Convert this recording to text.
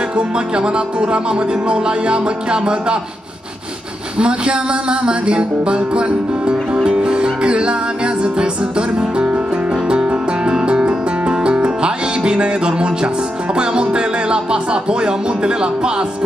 Cum mă cheamă natura, mamă, din nou la ea mă cheamă, da. Mă cheamă mama din balcon, că la amiază trebuie să dorm. Hai bine, dorm un ceas, apoi am muntele la pas, apoi am muntele la pas.